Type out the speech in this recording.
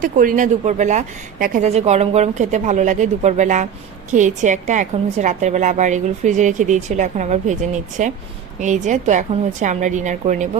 করি না দুপুরবেলা, দেখা যায় যে গরম গরম খেতে ভালো লাগে। দুপুরবেলা খেয়েছি একটা, এখন হচ্ছে রাতের বেলা আবার এগুলো ফ্রিজে রেখে দিয়েছিল, এখন আবার ভেজে নিচ্ছে। এই যে, তো এখন হচ্ছে আমরা ডিনার করে নেব।